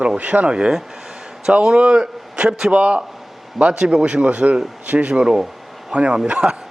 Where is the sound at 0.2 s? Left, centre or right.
Right.